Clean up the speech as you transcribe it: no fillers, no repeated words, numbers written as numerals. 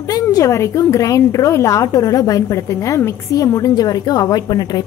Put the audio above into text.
முடிஞ்ச வரைக்கும் கிரைண்டரோ இல்லை ஆட்டோரோ பயன்படுத்துங்க. மிக்சியை முடிஞ்ச வரைக்கும் அவாய்ட் பண்ண ட்ரை.